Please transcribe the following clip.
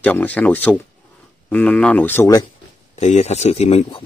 Trồng nó sẽ nổi xù, nó nổi xù lên. Thì thật sự thì mình cũng không.